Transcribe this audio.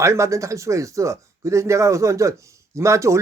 얼마든지 할 수가 있어. 그 대신 내가 여기서 이제 이만치.